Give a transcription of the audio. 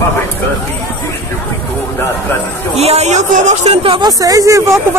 E aí eu vou mostrando pra vocês e vou conversando.